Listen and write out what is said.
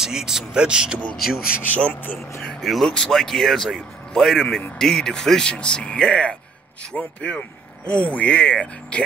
To eat some vegetable juice or something. He looks like he has a vitamin D deficiency. Yeah, Trump him. Oh, yeah.